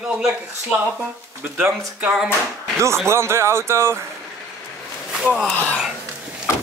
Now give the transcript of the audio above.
Wel lekker geslapen. Bedankt, kamer. Doeg, brandweerauto. Oh.